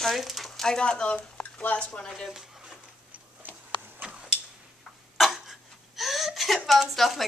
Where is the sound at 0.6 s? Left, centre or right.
Centre.